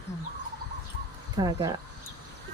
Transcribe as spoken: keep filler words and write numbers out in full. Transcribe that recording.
ค่ะ ค่ะก็